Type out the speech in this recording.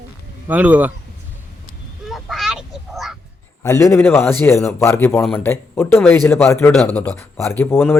അങ്ങോട്ട് പോവാ. അല്ലുവിന് പിന്നെ വാശിയായിരുന്നു പാർക്കിൽ പോകണം വേണ്ടേ. ഒട്ടും വൈകിച്ചില്ല, പാർക്കിലോട്ട് നടന്നു കേട്ടോ. പാർക്കിൽ പോകുന്ന.